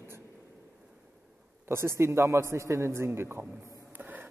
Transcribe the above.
Das ist ihnen damals nicht in den Sinn gekommen.